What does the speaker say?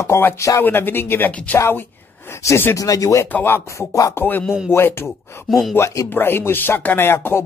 Kwa wachawi na vilingi vya kichawi. Sisi tunajiweka wakfu kwako, we Mungu wetu, Mungu wa Ibrahimu, Isaka na Yakobo.